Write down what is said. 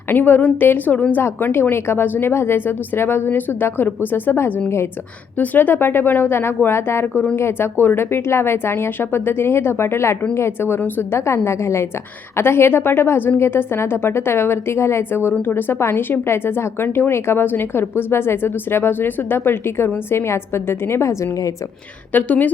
आणि वरून तेल सोडून झाकण ठेवून एका बाजूने भाजायचं, दुसऱ्या बाजूने सुद्धा खरपूस असं भाजून घ्यायचं. दुसरं धपाटं बनवताना गोळा तयार करून घ्यायचा, कोरडं पीठ लावायचं आणि अशा पद्धतीने हे धपाटं लाटून घ्यायचं, वरून सुद्धा कांदा घालायचा. आता हे धपाटं भाजून घेत असताना धपाटं तव्यावरती घालायचं, वरून थोडंसं पाणी शिंपडायचं, झाकण ठेवून एका बाजूने खरपूस भाजायचं, दुसऱ्या बाजूने सुद्धा पलटी करून सेम याच पद्धतीने भाजून घ्यायचं. तर तुम्ही